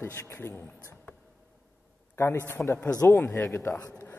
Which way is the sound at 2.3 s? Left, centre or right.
Left.